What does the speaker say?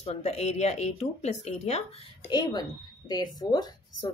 1, the area A2 plus area A1. Therefore, so